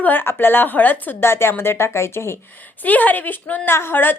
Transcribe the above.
आपल्याला हळद सुद्धा त्यामध्ये टाकायची आहे. श्री हरी विष्णूंना हळद.